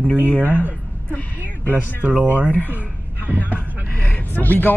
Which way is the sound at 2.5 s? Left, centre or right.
Left.